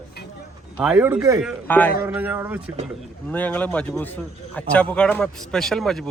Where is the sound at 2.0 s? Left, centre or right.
Centre.